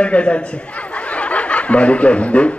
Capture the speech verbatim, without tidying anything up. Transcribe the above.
जान्छ। मालिकलाई भनिदेऊ।